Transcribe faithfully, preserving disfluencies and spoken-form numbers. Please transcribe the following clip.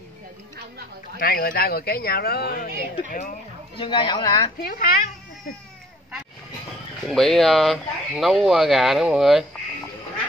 Hai người ta ngồi kế nhau đó. Xuân ra nhậu nè. Thiếu tháng. Chuẩn bị uh, nấu gà nữa mọi người.